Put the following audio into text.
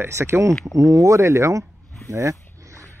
Esse aqui é um orelhão, né?